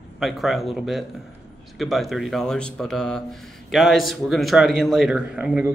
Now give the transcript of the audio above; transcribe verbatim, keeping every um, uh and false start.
Might cry a little bit. It's goodbye thirty dollars, but uh, guys, we're gonna try it again later. I'm gonna go.